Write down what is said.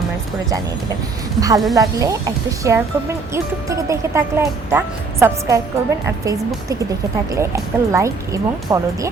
Comments করে জানিয়ে দেবেন। ভালো লাগলে একটা শেয়ার করবেন, ইউটিউব থেকে দেখে থাকলে একটা সাবস্ক্রাইব করবেন, আর ফেসবুক থেকে দেখে থাকলে একটা লাইক এবং ফলো দিয়ে।